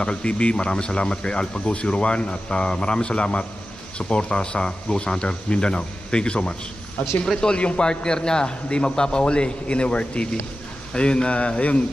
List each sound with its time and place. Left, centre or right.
0.0 s speech: left